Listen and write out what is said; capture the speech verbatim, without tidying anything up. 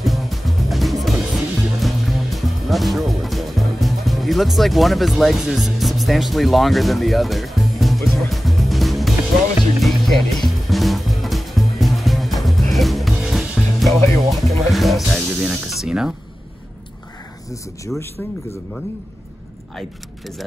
I think he's having a seizure. I'm not sure what's going on. He looks like one of his legs is substantially longer than the other. What's wrong? What's wrong with your knee, Kenny? Is that why you're walking like that? Excited to be in a casino? Is this a Jewish thing because of money? I is that.